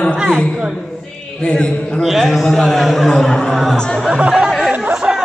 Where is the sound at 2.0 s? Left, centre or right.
Centre.